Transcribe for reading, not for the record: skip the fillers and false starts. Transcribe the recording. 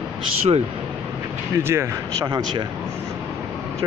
顺，遇见上上签。这。